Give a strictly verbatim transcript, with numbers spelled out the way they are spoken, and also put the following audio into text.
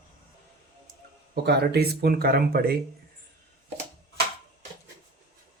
ఒక అర tea spoon కారం పొడి.